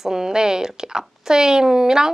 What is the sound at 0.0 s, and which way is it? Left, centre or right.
A woman's voice, centre.